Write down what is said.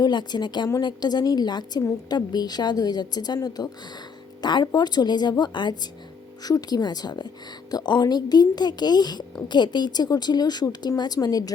লাগছে না, কেমন একটা জানি লাগছে, মুখটা বেস্বাদ হয়ে যাচ্ছে জানো তো। তারপর চলে যাব, আজ শুটকি মাছ হবে। তো অনেক দিন থেকেই খেতে ইচ্ছে করছিল শুটকি মাছ, মানে।